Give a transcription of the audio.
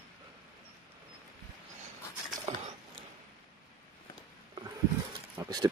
Habis.